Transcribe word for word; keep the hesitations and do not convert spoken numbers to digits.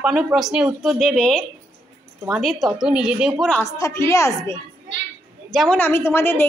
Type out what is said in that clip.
ছাপ্পান্ন প্রশ্নের উত্তর দেবে, তোমাদের তত নিজেদের উপর আস্থা ফিরে আসবে। যেমন আমি তোমাদের।